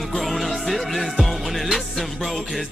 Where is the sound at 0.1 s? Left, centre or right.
Centre.